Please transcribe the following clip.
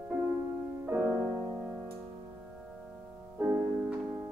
(no speech)